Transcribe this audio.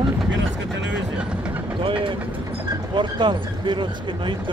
Pirotska televizija. To je portal Pirotski na internetu.